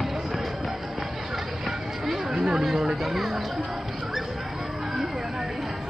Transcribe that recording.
Ningo, ningo le kami.